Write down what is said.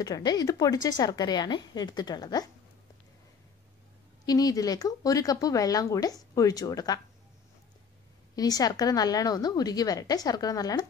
ഇത് പൊടിച്ച ശർക്കരയാണ് എടുത്തിട്ടുള്ളത്. ഇനി ഇതിലേക്ക് 1 കപ്പ് വെള്ളം കൂടെ ഒഴിച്ചു കൊടുക്കാം. ഇനി ശർക്കര നല്ലോണം ഒന്ന് ഉരുകി വരട്ടെ. ശർക്കര നല്ലോണം